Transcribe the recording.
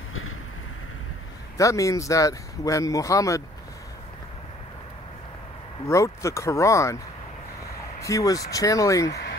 That means that when Muhammad wrote the Quran, he was channeling